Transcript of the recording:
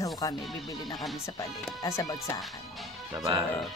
Kami, bibili na kami sa bagsakan. Bye-bye.